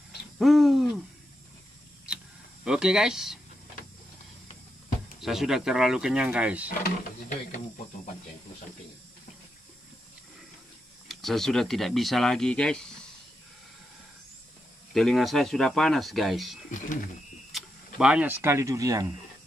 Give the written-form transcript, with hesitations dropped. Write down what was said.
Oke guys. Saya sudah terlalu kenyang guys. Jadi kamu potong pancing samping. Saya sudah tidak bisa lagi guys. Telinga saya sudah panas guys. Banyak sekali durian.